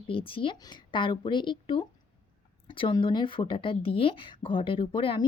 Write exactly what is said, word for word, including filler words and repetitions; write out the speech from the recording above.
পেঁচিয়ে তার উপরে একটু চন্দনের ফোঁটাটা দিয়ে ঘটের উপরে আমি।